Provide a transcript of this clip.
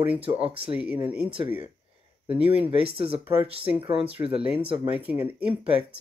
According to Oxley in an interview, the new investors approached Syncron through the lens of making an impact